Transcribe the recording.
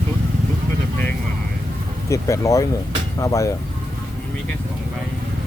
ชุดก็จะแพงกว่าหน่อย 700-800เนี่ยห้าใบอ่ะ มันมีแค่สองใบ